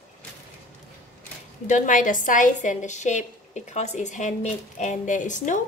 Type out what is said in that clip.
You don't mind the size and the shape because it's handmade and there is no